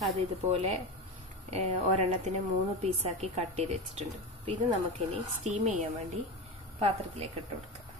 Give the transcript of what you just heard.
അത് ഇതുപോലെ ഒരെണ്ണത്തിന് 3 പീസാക്കി കട്ട് ചെയ്ത് വെച്ചിട്ടുണ്ട്. അപ്പോൾ ഇത് നമുക്കിനി സ്റ്റീം ചെയ്യാൻ വേണ്ടി പാത്രത്തിലേക്ക് ഇട്ട് കൊടുക്കാം.